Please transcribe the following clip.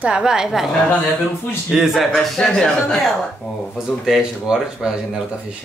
Tá, vai, vai. Fecha a janela pra eu não fugir. Isso, é, fecha a janela. Fecha a janela. Ó, vou fazer um teste agora, tipo, a janela tá fechada.